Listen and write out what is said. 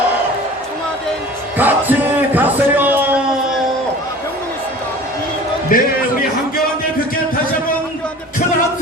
같이 가세요. 네, 우리 황교안 대표께 다시 한번 큰 함성.